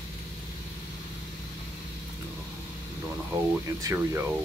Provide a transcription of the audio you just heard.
I'm doing the whole interior